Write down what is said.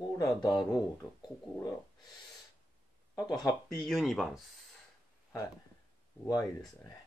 こらだろうと、ここら、あと、ハッピーユニバンス。はい。Y ですね。